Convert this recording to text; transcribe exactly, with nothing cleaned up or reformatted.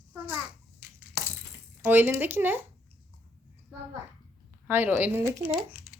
Baba. O elindeki ne? Baba. Hayır, o elindeki ne?